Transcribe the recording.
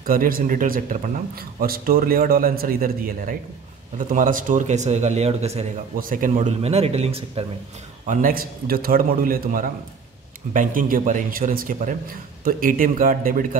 Careers in retail sector पढ़ना। और store layout वाला आंसर इधर दिया है, राइट, मतलब तुम्हारा स्टोर कैसे होगा, लेआउट कैसे रहेगा, वो सेकंड मॉड्यूल में ना, रिटेलिंग सेक्टर में। और नेक्स्ट जो थर्ड मॉड्यूल है तुम्हारा बैंकिंग के ऊपर है, इंश्योरेंस के ऊपर है, तो ATM card, debit card।